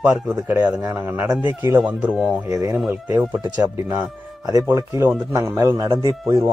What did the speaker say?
பார்க்கறது கிடையாதுங்க. நாங்கள் நடந்தே கீழே வந்துருவோம், ஏதேனும் எங்களுக்கு தேவைப்பட்டுச்சு அப்படின்னா. அதே போல் கீழே வந்துட்டு நாங்கள் மேலே நடந்தே போயிடுவோம்.